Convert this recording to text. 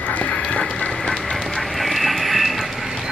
(no speech)